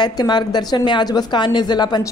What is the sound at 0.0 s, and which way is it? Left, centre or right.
A woman's voice, centre.